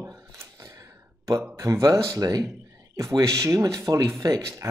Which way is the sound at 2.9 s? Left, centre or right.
Right.